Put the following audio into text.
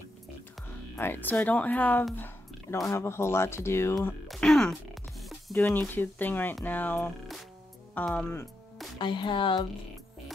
Alright, so I don't have a whole lot to do. Doing YouTube thing right now. I have